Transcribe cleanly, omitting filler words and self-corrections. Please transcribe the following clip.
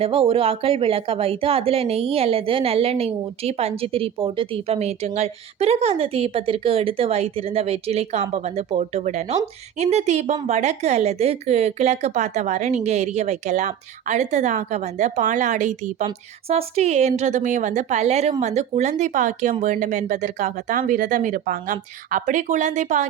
ஒரு அகல் விளக்க வைத்து அதில் நெய் அல்லது நல்லெண்ணெய் ஊற்றி பஞ்சுத்திரி போட்டு தீபம் ஏற்றுங்கள். பிறகு அந்த தீபத்திற்கு எடுத்து வைத்திருந்த வெற்றிலை காம்பை வந்து போட்டு விடணும். இந்த தீபம் வடக்கு அல்லது கிழக்கு பார்த்தவாறு நீங்கள் எரிய வைக்கலாம். அடுத்ததாக வந்து பாலாடை தீபம். சஷ்டி என்றதுமே வந்து பலரும் வந்து குழந்தை பாக்கியம் வேண்டும் என்பதற்காகத்தான் விரதம் இருப்பாங்க. அப்படி குழந்தை